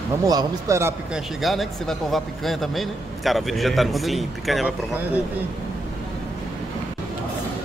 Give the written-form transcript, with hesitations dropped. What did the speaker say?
Vamos lá, vamos esperar a picanha chegar, né? Que você vai provar a picanha também, né? Cara, o vídeo já tá no fim, picanha vai provar como?